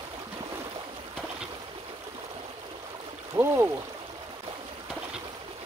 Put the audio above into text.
Oh.